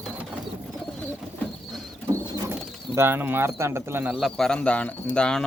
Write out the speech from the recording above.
இந்த ஆணு மார்த்தாண்டத்தில் நல்லா பறந்த ஆணு. இந்த.